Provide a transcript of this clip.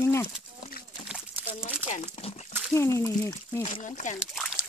นี่แม่ ต้นนวลจันทร์ นี่ นี่ นี่ นี่ นี่ ต้นนวลจันทร์